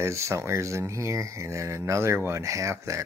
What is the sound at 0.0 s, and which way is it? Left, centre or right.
Speech, right.